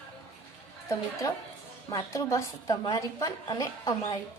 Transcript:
તો મિત્રો, માતૃભાષા તમારી પણ અને અમારી.